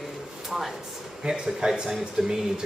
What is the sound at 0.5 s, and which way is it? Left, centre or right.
Speech, centre.